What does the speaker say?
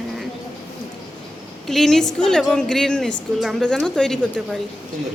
Clean school এবং green school আমরা যেন তৈরি করতে পারি।